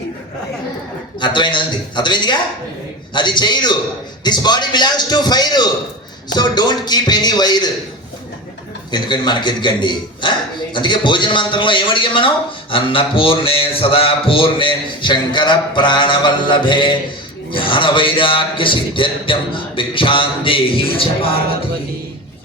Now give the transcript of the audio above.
అర్థమైంది? అర్థమైందిగా? అది chair. This body belongs to fire, so don't keep any wire. ఎందుకండి మనకి ఎందుకండి? అందుకే భోజన మంత్రంలో ఏమడిగాం మనం? అన్నపూర్ణే సదా పూర్ణే శంకర ప్రాణవల్లభే జ్ఞాన వైరాగ్య సిద్ధ్యర్థం భిక్షాం దేహి చ పార్వతి.